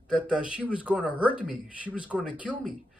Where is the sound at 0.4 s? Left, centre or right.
Centre.